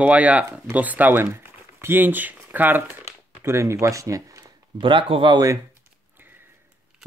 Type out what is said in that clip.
Mikołaja dostałem 5 kart, które mi właśnie brakowały.